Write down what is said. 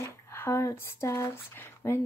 Heart stops when.